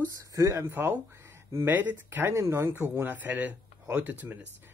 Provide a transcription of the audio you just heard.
Für MV meldet keine neuen Corona-Fälle, heute zumindest.